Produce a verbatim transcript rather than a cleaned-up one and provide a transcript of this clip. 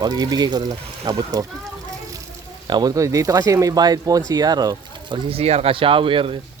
Wag, ibigay ko na lang. Abot ko. Abot ko. Dito kasi may bayad po ang C R, oh. Pag si C R ka, shower,